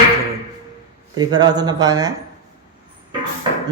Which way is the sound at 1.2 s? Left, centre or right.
Centre.